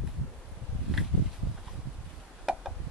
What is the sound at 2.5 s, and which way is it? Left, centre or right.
Tick, centre.